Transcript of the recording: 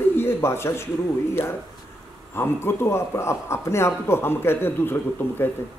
ये भाषा शुरू हुई यार, हमको तो अपने आप को तो हम कहते हैं, दूसरे को तुम कहते हैं।